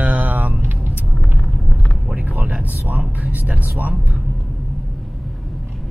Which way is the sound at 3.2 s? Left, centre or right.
Right.